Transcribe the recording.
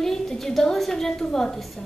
Тоді вдалося врятуватися.